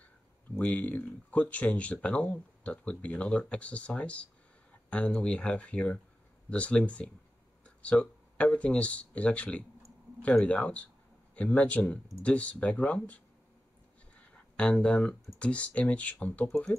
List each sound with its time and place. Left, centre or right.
0.6 s speech: centre
14.1 s a sound: centre
15.3 s speech: centre